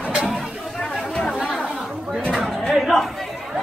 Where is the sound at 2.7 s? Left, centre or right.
Centre.